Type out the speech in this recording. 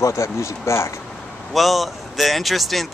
Brought that music back? Well, the interesting